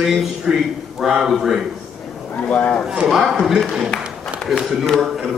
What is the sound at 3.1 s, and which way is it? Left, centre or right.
A man's voice, centre.